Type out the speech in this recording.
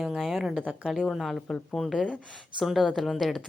வெங்காயம், 2 தக்காளி, ஒரு 4 பல் பூண்டு, சுண்டை வத்தல் வந்து எடுத்து.